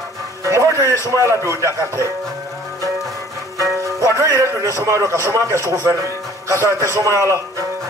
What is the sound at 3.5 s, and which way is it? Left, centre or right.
Music, right.